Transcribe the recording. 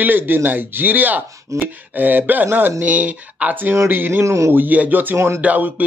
Orílẹ̀-èdè Nàìjíríà. Bẹ́ẹ̀ náà ni a ti ń rí nínú òye ẹjọ́ tí wọ́n ń dá wípé.